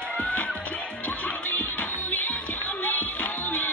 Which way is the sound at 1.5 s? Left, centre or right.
Left.